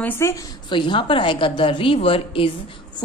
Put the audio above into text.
से। सो यहाँ पर आएगा the river is.